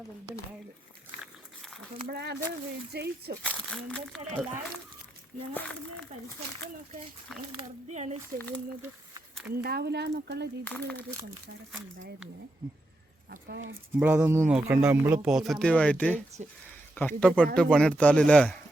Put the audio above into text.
വലുതുണ്ടായത്. അപ്പം നമ്മളത് വിജയിച്ചു. എന്താ വെച്ചാൽ എല്ലാവരും ഞങ്ങളിവിടുന്ന് പരിസരത്തു നിന്നൊക്കെ ഞങ്ങൾ വെറുതെയാണ് ചെയ്യുന്നത്, ഉണ്ടാവില്ല എന്നൊക്കെയുള്ള രീതിയിലുള്ളൊരു സംസാരമൊക്കെ ഉണ്ടായിരുന്നേ. അപ്പോൾ നമ്മളതൊന്നും നോക്കണ്ട, നമ്മൾ പോസിറ്റീവായിട്ട് കഷ്ടപ്പെട്ട് പണിയെടുത്താലല്ലേ.